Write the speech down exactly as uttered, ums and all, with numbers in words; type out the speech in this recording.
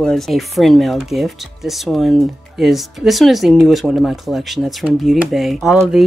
Was a friend mail gift. This one is this one is the newest one to my collection. That's from Beauty Bay. All of these.